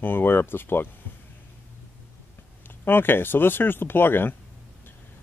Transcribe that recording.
When we wire up this plug. Okay, so this here's the plug-in.